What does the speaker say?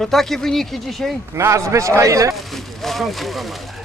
No takie wyniki dzisiaj. Na Zbyszka ile?